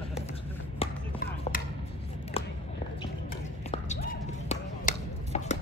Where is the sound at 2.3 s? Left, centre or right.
Centre.